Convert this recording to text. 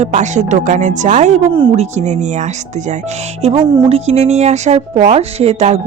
পাশের দোকানে যায় এবং মুড়ি কিনে নিয়ে আসতে যায় এবং মুড়ি কিনে নিয়ে আসার পর সে তার